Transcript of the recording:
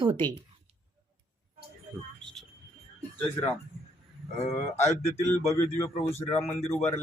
होते. जय श्रीराम. अयोध्येतील भव्य दिव्य प्रभू श्रीराम मंदिर उभारले.